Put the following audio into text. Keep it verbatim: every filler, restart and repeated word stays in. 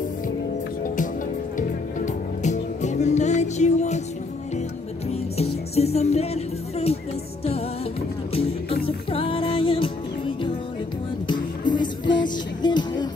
Every night she walks right in my dreams since I met her from the start. I'm so proud I am the only one who is special in her.